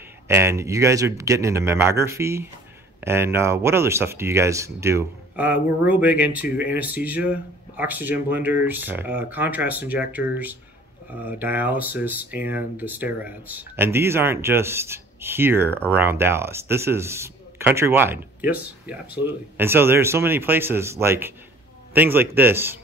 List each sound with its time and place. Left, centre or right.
0.3 s speech: centre